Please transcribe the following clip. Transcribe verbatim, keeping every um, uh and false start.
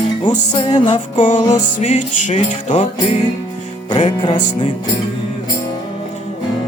Усе навколо свідчить, хто ти, прекрасний ти.